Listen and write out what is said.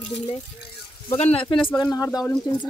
الله. بقالنا في ناس بقالنا النهارده أول يوم تنزل.